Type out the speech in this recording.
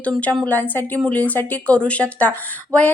तुमच्या मुलांसाठी, मुलींसाठी करू शकता. वया.